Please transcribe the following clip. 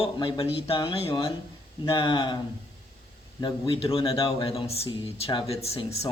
May balita ngayon na nag-withdraw na daw etong si Chavit Singson.